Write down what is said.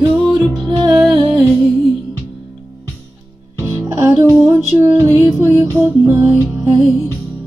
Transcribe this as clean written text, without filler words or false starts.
Go to play. I don't want you to leave, will you hold my hand?